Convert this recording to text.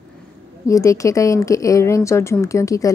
ये देखिएगा, ये इनके इयररिंग्स और झुमकियों की।